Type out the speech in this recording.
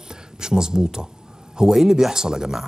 مش مظبوطة. هو إيه اللي بيحصل يا جماعة؟